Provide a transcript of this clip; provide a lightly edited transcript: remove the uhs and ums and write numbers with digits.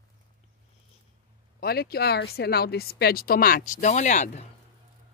Olha aqui o arsenal desse pé de tomate, dá uma olhada.